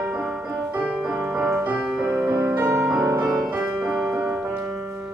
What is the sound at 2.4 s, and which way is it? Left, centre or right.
Music, right.